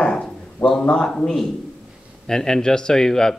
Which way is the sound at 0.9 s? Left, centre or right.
Centre.